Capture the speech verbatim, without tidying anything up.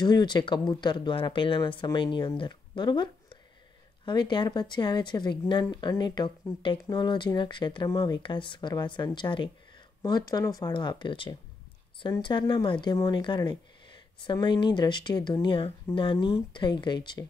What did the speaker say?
જોયું છે કબૂતર દ્વારા પહેલાંના સમયની અંદર, બરાબર. હવે ત્યાર પછી આવે છે વિજ્ઞાન અને ટેકનોલોજીના ક્ષેત્રમાં વિકાસ કરવા સંચારે મહત્ત્વનો ફાળો આપ્યો છે. સંચારના માધ્યમોને કારણે સમયની દ્રષ્ટિએ દુનિયા નાની થઈ ગઈ છે.